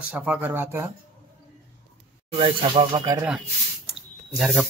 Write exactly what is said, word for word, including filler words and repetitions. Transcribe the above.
सफा करवाते हैं भाई, सफा वफा कर रहे हैं इधर का।